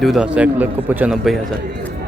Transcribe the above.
দুধ আছে 1,95,000।